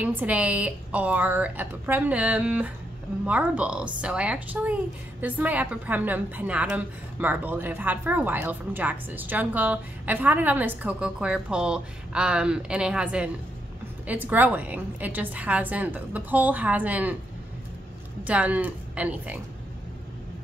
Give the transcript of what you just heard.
Today are Epipremnum marbles. So this is my Epipremnum pinnatum marble that I've had for a while from Jax's Jungle. I've had it on this coco coir pole, and it hasn't, it's growing. It just hasn't, the pole hasn't done anything.